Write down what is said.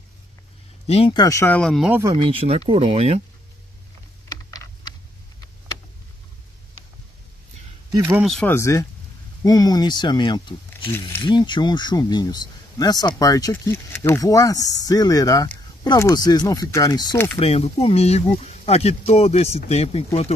E encaixar ela novamente na coronha. E vamos fazer um municiamento de 21 chumbinhos. Nessa parte aqui eu vou acelerar para vocês não ficarem sofrendo comigo aqui todo esse tempo enquanto eu